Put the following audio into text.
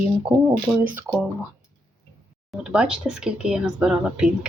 Пінку обов'язково. От бачите, скільки я назбирала пінки.